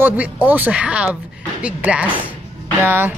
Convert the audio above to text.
We also have the glass na.